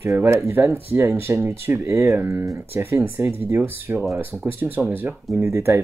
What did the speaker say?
Voilà, Ivan qui a une chaîne YouTube et qui a fait une série de vidéos sur son costume sur mesure, où il nous détaille.